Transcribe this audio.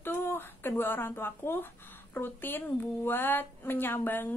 Tuh kedua orang tuaku rutin buat menyambangi.